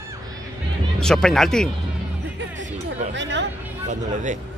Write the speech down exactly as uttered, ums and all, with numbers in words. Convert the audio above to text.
Eso es penalti. Sí, cuando le dé.